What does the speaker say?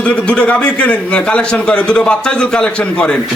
দুটো গাভি কালেকশন করে, দুটো বাচ্চাই যদি কালেকশন করেন।